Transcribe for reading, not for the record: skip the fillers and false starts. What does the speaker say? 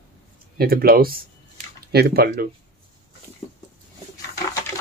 இது ப்ளவுஸ், இது பல்லு.